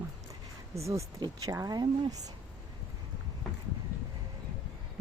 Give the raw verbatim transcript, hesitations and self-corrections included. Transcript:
Зустрічаємось.